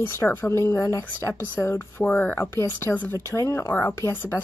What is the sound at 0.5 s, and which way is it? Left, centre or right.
A woman's voice, left.